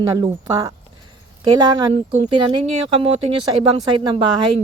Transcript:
Na lupa. Kailangan kung tinanim nyo yung kamote nyo sa ibang side ng bahay.